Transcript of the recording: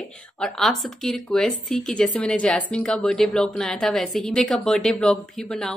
और आप सबकी रिक्वेस्ट थी कि जैसे मैंने जैस्मिन का बर्थडे व्लॉग बनाया था वैसे ही का बर्थडे व्लॉग भी बनाऊं।